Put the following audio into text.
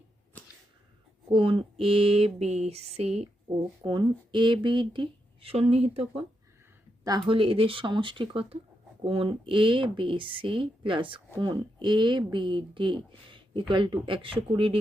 কোণ ABC ও কোণ ABD সন্নিহিত কোণ, তাহলে এদের সমষ্টি কত? কোণ ABC plus কোণ ABD equal to 120।